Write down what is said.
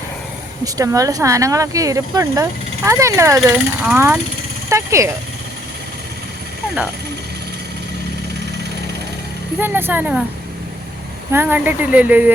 ഇഷ്ടംപോലെ സാധനങ്ങളൊക്കെ ഇരിപ്പുണ്ട്. അതെന്നതാ അത്? ആത്തക്കയോ? കണ്ടോ? ഇതെന്നാ സാധനമാ? ഞാൻ കണ്ടിട്ടില്ലല്ലോ ഇത്.